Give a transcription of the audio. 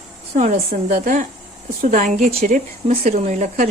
Sonrasında da sudan geçirip mısır unuyla karıştırıp.